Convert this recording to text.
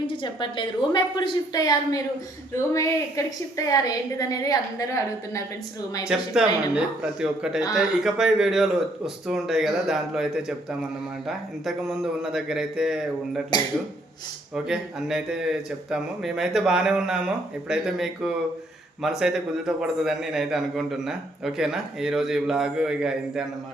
గురించి చెప్పట్లేదు. రూమ్ ఎప్పుడు షిఫ్ట్ అయ్యారు మీరు, రూమ్ ఎక్కడికి షిఫ్ట్ అయ్యారు ఏంటిది అనేది అందరూ అడుగుతున్నారు ఫ్రెండ్స్. రూమ్ అయితే చెప్తామండి ప్రతి ఒక్కటైతే ఇకపై వీడియోలు వస్తూ ఉంటాయి కదా, దాంట్లో అయితే చెప్తామన్నమాట. ఇంతకు ముందు ఉన్న దగ్గర అయితే ఉండట్లేదు. ఓకే, అన్నీ అయితే చెప్తాము. మేమైతే బాగానే ఉన్నాము. ఇప్పుడైతే మీకు మనసు అయితే కుదుట పడుతుందని నేనైతే అనుకుంటున్నా. ఓకేనా? ఈరోజు ఈ వ్లాగ్ ఇక ఇంతే అన్నమాట.